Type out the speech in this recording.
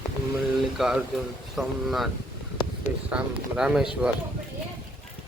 Mallikarjun, Somnath, Shri Rameshwar.